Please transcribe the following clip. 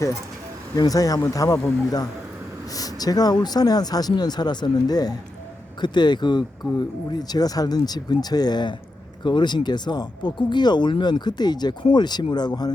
영상에 한번 담아 봅니다. 제가 울산에 한 40년 살았었는데 그때 우리 제가 살던 집 근처에 그 어르신께서 뻐꾸기가 울면 그때 이제 콩을 심으라고 하는.